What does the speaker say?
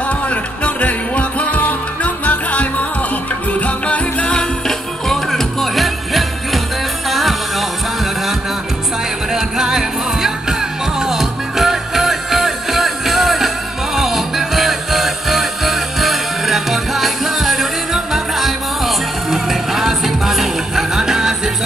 น้องเรียกว่าพ่อน้องมาขายหม้ออยู่ทางไหนกันคนก็เห็นอยู่เต็มตาว่าน้องฉันละทางนั้นใส่มาเดินขายหม้อ หม้อแม่เอ้ยเอ้ยเอ้ยเอ้ยเอ้ยหม้อแม่เอ้ยเอ้ยเอ้ยเอ้ยเอ้ยแต่ก่อนขายเคยเดี๋ยวนี้น้องมาขายหม้อลูกในพา10 บาทลูกในพา50